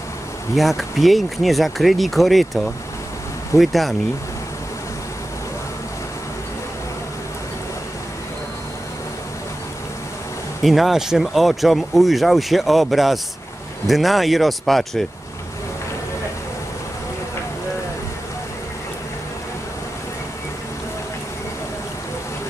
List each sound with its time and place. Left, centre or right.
0.6 s speech: centre
10.6 s speech: centre